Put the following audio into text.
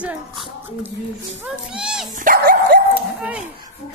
Mon fils.